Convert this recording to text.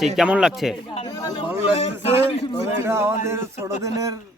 কেমন লাগছে? ভালো লাগতেছে, তবে এটা আমাদের ছোট দিনের।